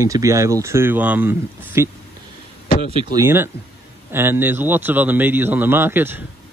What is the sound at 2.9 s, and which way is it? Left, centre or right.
Speech, centre.